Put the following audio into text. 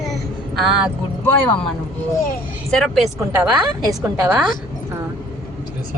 Good bye అమ్మ నువ్వు. Syrup వేసుకుంటావా? వేసుకుంటావా?